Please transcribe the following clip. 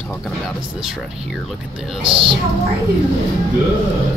Talking about is this right here. Look at this. How are you? Good.